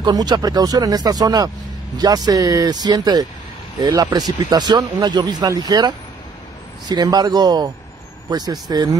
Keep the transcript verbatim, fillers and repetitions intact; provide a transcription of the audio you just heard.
Con mucha precaución, en esta zona ya se siente eh, la precipitación, una llovizna ligera. Sin embargo, pues este...